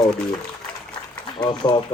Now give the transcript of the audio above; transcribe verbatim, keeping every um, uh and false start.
ดีอส.